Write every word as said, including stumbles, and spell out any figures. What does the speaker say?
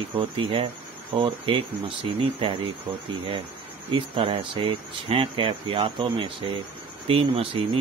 होती है और एक मशीनी तहरीक होती है। इस तरह से छह कैफियतों में से तीन मशीनी।